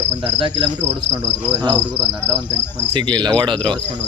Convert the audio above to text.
ಒಂದು ಅರ್ಧ ಕಿಲೋಮೀಟರ್ ಓಡಿಸ್ಕೊಂಡು ಹೋದ್ರು ಎಲ್ಲ ಹುಡುಗರು. ಒಂದು ಅರ್ಧ ಒಂದು ಗಂಟೆ ಸಿಗ್ಲಿಲ್ಲ, ಓಡೋದ್ರು. ಓಡಿಸ್ಕೊಂಡು.